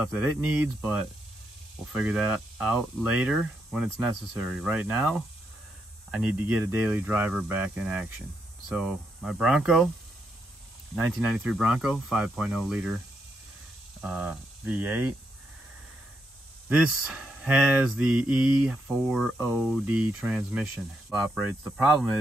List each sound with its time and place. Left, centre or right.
0.0 s speech: centre
11.0 s speech: centre
14.0 s speech: centre
16.6 s speech: centre